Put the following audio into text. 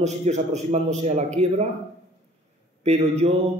Sitios aproximándose a la quiebra, pero yo